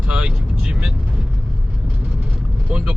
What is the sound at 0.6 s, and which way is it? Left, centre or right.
Speech, right.